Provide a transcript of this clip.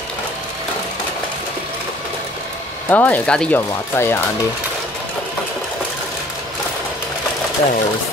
可能要加啲潤滑劑啊，晏啲，真係好。